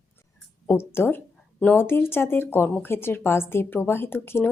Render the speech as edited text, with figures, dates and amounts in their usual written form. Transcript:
উত্তর, নদের চাঁদের কর্মক্ষেত্রের পাশ দিয়ে প্রবাহিত ক্ষীণ।